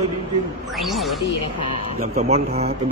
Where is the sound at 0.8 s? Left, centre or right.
Centre.